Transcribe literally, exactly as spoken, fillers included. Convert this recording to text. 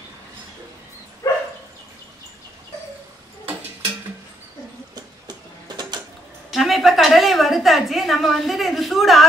நம்ம இப்போ கடலை வறுத்தாச்சு. நம்ம வந்துட்டு இது சூடு.